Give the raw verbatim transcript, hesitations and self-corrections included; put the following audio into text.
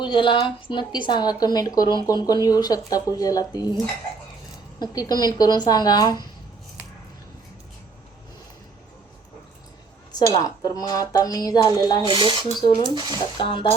पूजेला नक्की सांगा कमेंट करून, कोण कोण येऊ शकता पूजेला ती नक्की कमेंट करून सांगा. चला तर मग आता मी झालेला आहे लसूण सोलून, आता कांदा.